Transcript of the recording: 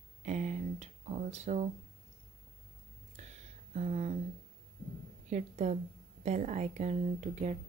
and also hit the bell icon to get